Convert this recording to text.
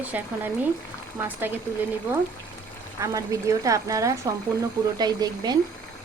এখন আমি মাছটাকে তুলে নিব। আমার ভিডিওটা আপনারা সম্পূর্ণ পুরোটাই দেখবেন।